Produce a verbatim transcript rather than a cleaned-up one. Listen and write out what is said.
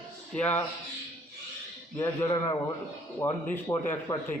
ત્યાં બે જણાના on the spot expire થઈ.